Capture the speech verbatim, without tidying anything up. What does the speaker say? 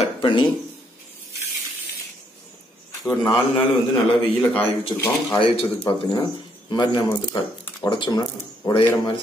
Cut பண்ணி ஒரு நாலு நாள் வந்து நல்லா வெயில காய வச்சிருக்கோம். காய வச்சதுக்கு பார்த்தீங்கன்னா இந்த மாதிரி நம்ம வந்து க உடைச்சோம்னா உடையிற மாதிரி.